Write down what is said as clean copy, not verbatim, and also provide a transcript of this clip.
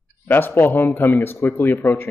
Basketball homecoming is quickly approaching.